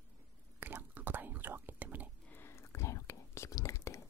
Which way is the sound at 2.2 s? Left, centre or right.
Left.